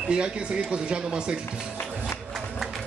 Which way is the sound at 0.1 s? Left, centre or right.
Right.